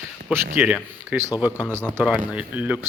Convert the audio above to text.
По шкірі крісло виконане з натуральної люкс.